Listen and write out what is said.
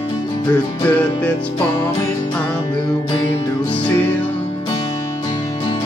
The dirt that's forming on the windowsill.